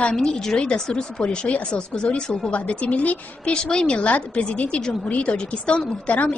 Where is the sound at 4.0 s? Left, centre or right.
Left.